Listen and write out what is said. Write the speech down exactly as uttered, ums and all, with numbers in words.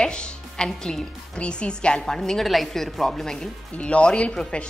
Fresh and clean. Greasy സ്കാൽപ്പാണ് നിങ്ങളുടെ ലൈഫിലെ ഒരു പ്രോബ്ലം എങ്കിൽ ഈ ലോറിയൽ പ്രൊഫഷണൽ.